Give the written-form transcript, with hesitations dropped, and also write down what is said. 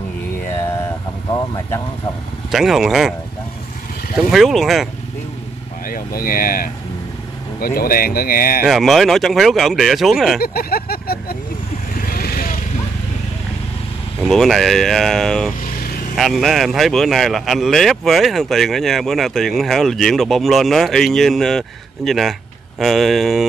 Gì không có mà trắng không. Trắng không ha? Trắng phiếu luôn ha. Phải không đó nghe. Có chỗ đen đó nghe. Mới nói trắng phiếu cái ổng địa xuống à. Bữa này anh á, em thấy bữa nay là anh lép vế hơn Tiền ở nha. Bữa nay Tiền hả, diện đồ bông lên đó, y như cái gì nè.